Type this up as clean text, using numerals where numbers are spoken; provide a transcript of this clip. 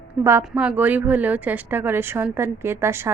বাপ মা গরিব হলেও চেষ্টা করে সন্তানকে তার।